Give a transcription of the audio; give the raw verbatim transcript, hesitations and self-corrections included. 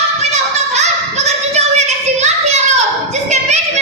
पैदा होता था, मगर जिजाऊ एक ऐसी माँ थी यारो, जिसके पेट में।